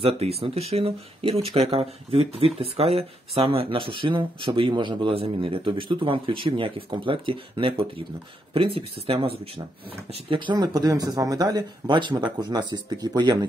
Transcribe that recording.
Затиснути шину, і ручка, яка відтискає саме нашу шину, щоб її можна було замінити. Тобто ж тут вам ключів ніяких в комплекті не потрібно. В принципі, система зручна. Значить, якщо ми подивимося з вами далі, бачимо, також у нас є такий поємний.